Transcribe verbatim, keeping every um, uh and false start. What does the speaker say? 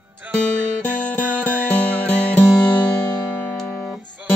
Darling, just dive right in.